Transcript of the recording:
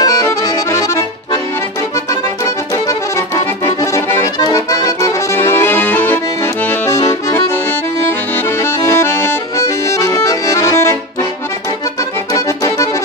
(no speech)